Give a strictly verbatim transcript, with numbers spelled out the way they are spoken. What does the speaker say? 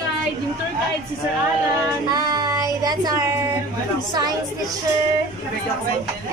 Guide, yung tour guide, si Sir Alan. Hi, that's our science teacher.